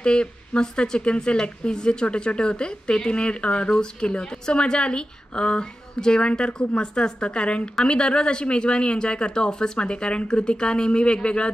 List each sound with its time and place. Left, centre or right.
0.0 s speech: left